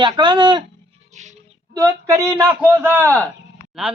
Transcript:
એકલા ને દોત કરી નાખો છે. ના.